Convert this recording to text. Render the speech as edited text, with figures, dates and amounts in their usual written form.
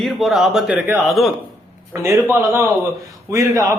போற ஆபத்து இருக்கு. அதுவும் நெருப்பால தான் உயிருக்கு.